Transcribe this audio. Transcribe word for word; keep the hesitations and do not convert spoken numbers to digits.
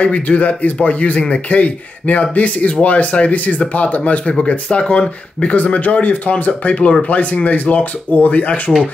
We do that is by using the key. Now, this is why I say this is the part that most people get stuck on, because the majority of times that people are replacing these locks or the actual